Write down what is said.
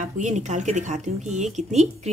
आपको ये निकाल के दिखाती हूँ कि ये कितनी।